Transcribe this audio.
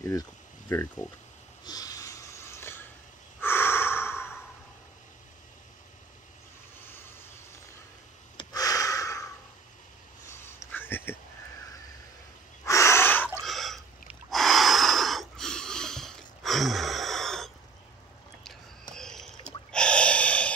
It is very cold.